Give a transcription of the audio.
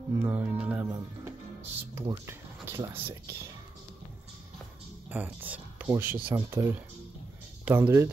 911 Sport Classic at Porsche Center Danderyd.